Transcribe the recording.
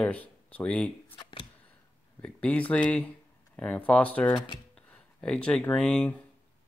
Sweet. Vic Beasley, Arian Foster, AJ Green.